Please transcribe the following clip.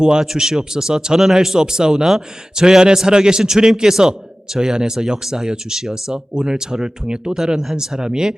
도와주시옵소서. 저는 할 수 없사오나 저희 안에 살아계신 주님께서 저희 안에서 역사하여 주시어서 오늘 저를 통해 또 다른 한 사람이